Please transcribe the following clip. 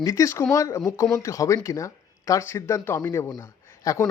নীতিশ কুমার মুখ্যমন্ত্রী হবেন কিনা তার সিদ্ধান্ত আমি নেব না। এখন।